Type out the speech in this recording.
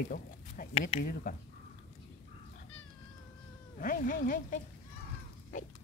はい、ウエット入れるから。はいはいはいはい。はい。